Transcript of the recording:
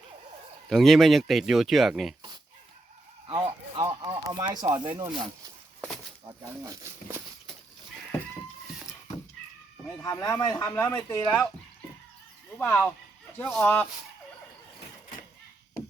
ตรงนี้มันยังติดอยู่เชือกนี่ เอาไม้สอดไว้นู่นก่อน สอดกันก่อน ไม่ทำแล้วไม่ทำแล้วไม่ตีแล้ว รู้เปล่าเชือกออก